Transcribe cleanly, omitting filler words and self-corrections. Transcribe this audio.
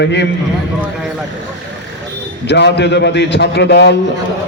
রহিম। জাতীয়তাবাদী ছাত্রদল।